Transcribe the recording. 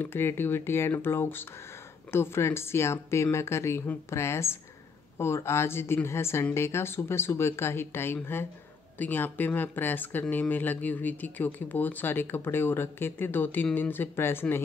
Creativity and blogs. तो friends, यहाँ पे मैं कर रही हूँ प्रेस और आज दिन है संडे का, सुबह सुबह का ही टाइम है। तो यहाँ पे मैं प्रेस करने में लगी हुई थी क्योंकि बहुत सारे कपड़े हो रखे थे, 2-3 दिन से प्रेस नहीं।